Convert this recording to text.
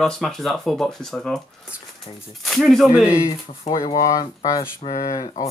Smashes out 4 boxes so far. It's crazy. Uni Zombie! Uni for 41, Banishment,